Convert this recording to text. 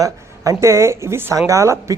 అంటే ఇవి సంఘాల.